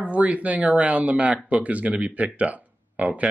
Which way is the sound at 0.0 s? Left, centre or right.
Right.